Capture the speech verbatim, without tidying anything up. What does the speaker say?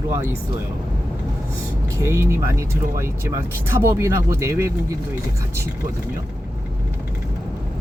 들어와 있어요. 개인이 많이 들어와 있지만 기타 법인하고 내외국인도 이제 같이 있거든요.